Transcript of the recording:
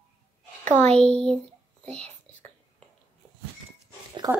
Guys, this is good. I got